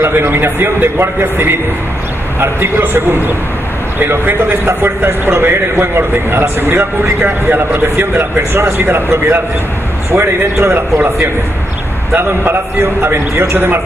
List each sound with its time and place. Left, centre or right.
0.0 s a man's voice: right
13.0 s a man's voice: right